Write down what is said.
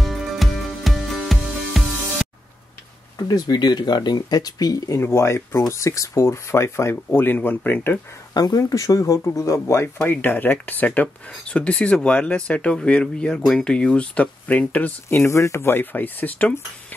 Today's video is regarding HP Envy Pro 6455 all-in-one printer. I'm going to show you how to do the Wi-Fi direct setup. So this is a wireless setup where we are going to use the printer's inbuilt Wi-Fi system.